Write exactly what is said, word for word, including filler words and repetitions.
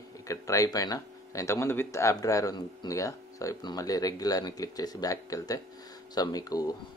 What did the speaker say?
ఇక్కడ ట్రై పైన ఇంతకుముందు with app drawer ఉంది కదా, సో ఇప్పుడు మళ్ళీ రెగ్యులర్ని క్లిక్ చేసి బ్యాక్కి వెళ్తే సో మీకు.